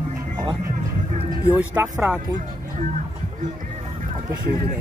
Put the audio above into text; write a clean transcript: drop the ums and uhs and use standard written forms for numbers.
Ó. E hoje tá fraco, hein? Ó o peixinho vindo aí.